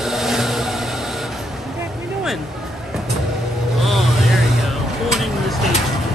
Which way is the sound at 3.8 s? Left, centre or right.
Centre.